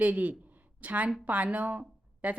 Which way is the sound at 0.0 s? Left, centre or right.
Right.